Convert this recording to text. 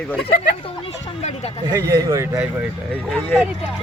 তো অনুষ্ঠান বাড়ি দেখা এই বাড়িটা, এই বাড়িটা, এই এই।